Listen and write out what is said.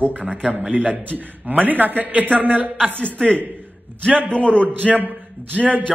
Ko kana kɛ Mali la, Mali ka kɛ éternel assisté diɲɛ don o don, diɲɛ.